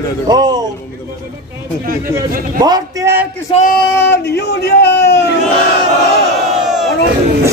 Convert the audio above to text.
भारतीय किसान यूनियन।